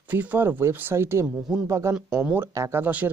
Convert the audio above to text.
ফিফার ওয়েবসাইটে মোহনবাগান অমর একাদশের।